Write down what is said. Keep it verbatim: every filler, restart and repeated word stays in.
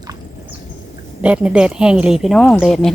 แดดนี่แดดแห้งอีหลีพี่น้องแดดนี่